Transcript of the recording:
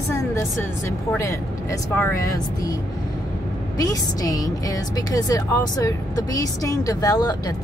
Reason this is important as far as the Beesting is because it also, the Beesting developed at